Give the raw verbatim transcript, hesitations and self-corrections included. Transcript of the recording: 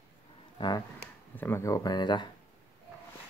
Đấy, sẽ mở cái hộp này ra.